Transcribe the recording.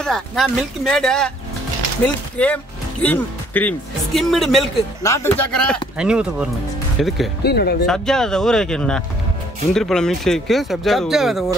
நான் Milkmaid, milk cream, cream skimmed milk, நாட்டு சக்கரை, தண்ணி ஊற்ற போறேன். எதுக்கு? சப்ஜா விதை ஊற வைக்கணும்ண்ணா. முந்திரி பழம் மில்க் ஷேக்கு சப்ஜா விதை ஊற.